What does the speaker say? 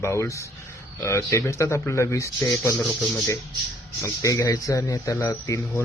Bowls, ते भेटतात आपल्याला 20 ते 15 रुपयेमध्ये. मग ते घ्यायचं आणि त्याला तीन होल.